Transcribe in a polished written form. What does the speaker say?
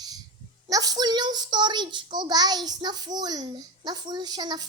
Na-full yung storage ko, guys. Na-full. Na-full siya, na.